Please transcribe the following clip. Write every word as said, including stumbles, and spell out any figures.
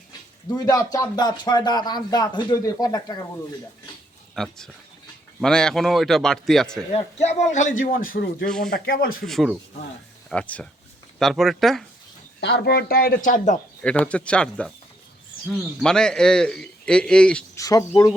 দুই দাঁত, চার দাঁত, ছয় দাঁত, আট দাঁত হইতে হইতে কত লাখ টাকার গরু হবে এটা। আচ্ছা, মানে এখনো এটা বাড়তি আছে। এর কেবল খালি জীবন শুরু, জীবনটা কেবল শুরু। শুরু। হ্যাঁ। আচ্ছা, তারপরেরটা? তারপরটা এটা চার দাঁত। এটা হচ্ছে চার দাঁত। হুম। মানে এ- এ- এই সব গরু।